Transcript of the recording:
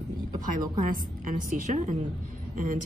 Apply local anesthesia and